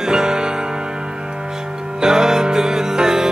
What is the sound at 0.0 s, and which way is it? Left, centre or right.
Music, right.